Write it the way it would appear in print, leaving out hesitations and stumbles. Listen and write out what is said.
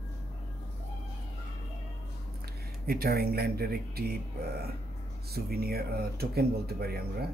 এটা ইংল্যান্ডের একটি সুভিনিয়ার টোকেন বলতে পারি আমরা।